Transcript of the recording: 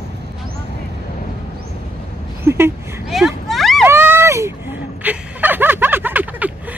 Ayoko! Ay!